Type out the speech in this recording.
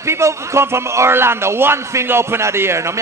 People come from Orlando, one finger up in the air. Now, me.